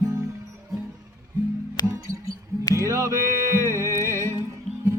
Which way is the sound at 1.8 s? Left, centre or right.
Left.